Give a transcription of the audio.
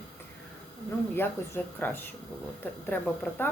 Ну, якось вже краще було. Треба.